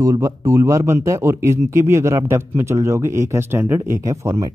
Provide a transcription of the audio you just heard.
Tool bar बनता है। और इनके भी अगर आप डेप्थ में चले जाओगे, एक है स्टैंडर्ड, एक है फॉर्मेट।